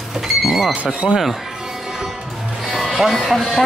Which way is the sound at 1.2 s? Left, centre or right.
Centre.